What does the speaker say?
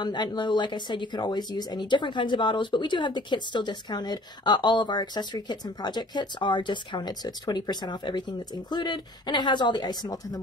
I know, like I said, you could always use any different kinds of bottles, but we do have the kits still discounted. All of our accessory kits and project kits are discounted, so it's 20% off everything that's included, and it has all the isomalt and the